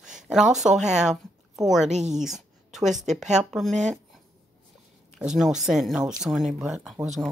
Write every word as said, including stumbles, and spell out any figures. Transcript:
And I also have four of these Twisted Peppermint. There's no scent notes on it, but I was gonna.